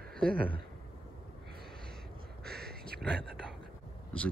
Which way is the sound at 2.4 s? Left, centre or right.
Right.